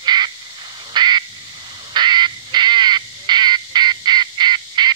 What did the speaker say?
(no speech)